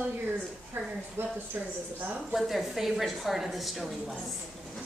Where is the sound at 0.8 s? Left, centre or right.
Right.